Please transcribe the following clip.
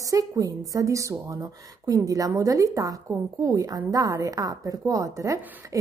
Sequenza di suono, quindi la modalità con cui andare a percuotere.